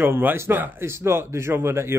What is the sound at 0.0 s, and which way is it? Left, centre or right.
A man's voice, right.